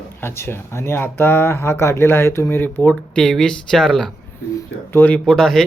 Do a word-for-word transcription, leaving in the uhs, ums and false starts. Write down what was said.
अच्छा, आणि आता हा काढलेला आहे तुम्ही रिपोर्ट तेवीस चारला. तेवीस चार. तो रिपोर्ट आहे.